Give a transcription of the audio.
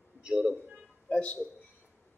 Lloró. Eso.